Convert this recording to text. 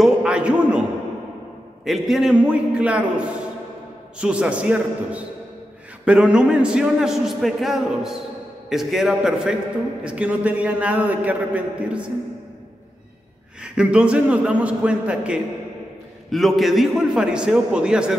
Yo ayuno. Él tiene muy claros sus aciertos, pero no menciona sus pecados. ¿Es que era perfecto? ¿Es que no tenía nada de qué arrepentirse? Entonces nos damos cuenta que lo que dijo el fariseo podía ser